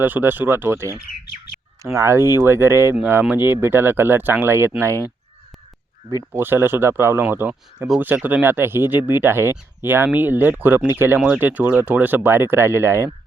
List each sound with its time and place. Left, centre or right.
0.0 s speech: right
6.3 s speech: right